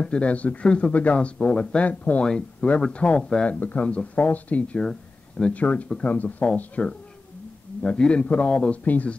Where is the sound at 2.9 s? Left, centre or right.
Left.